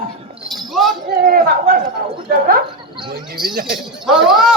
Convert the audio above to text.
ए, बाबा, भाऊ, जरा. भाऊ.